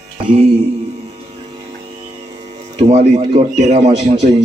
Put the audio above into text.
ही तुम्हाला इतकं टेरामायसिनचं.